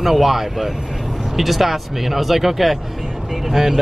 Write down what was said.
Know why, but he just asked me and I was like, okay. And